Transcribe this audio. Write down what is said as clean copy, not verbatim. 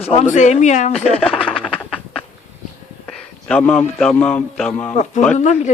Hamza emiyor Hamza. Tamam. Bak burnundan bile.